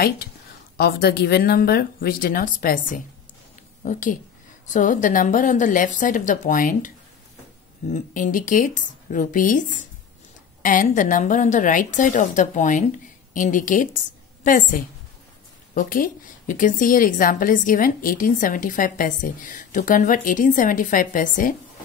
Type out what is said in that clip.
Right of the given number, which denotes paise. Okay, so the number on the left side of the point indicates rupees and the number on the right side of the point indicates paise. Okay, you can see here example is given 1875 paise. To convert 1875 paise